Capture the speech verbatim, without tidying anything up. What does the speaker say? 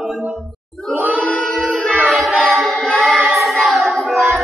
ثم كلا سوف.